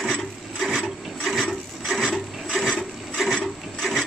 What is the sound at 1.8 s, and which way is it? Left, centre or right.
Filing, centre.